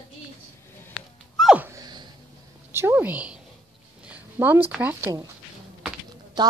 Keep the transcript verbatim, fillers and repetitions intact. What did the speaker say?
Oh, jewelry. Mom's crafting.